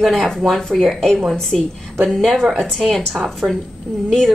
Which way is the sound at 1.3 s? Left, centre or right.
Centre.